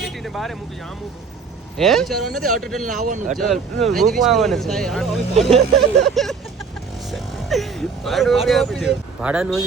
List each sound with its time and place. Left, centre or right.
0.0 s vehicle: centre
1.8 s speech: centre
2.8 s a man's voice: right
3.3 s speech: centre
7.1 s vehicle: centre
8.4 s speech: centre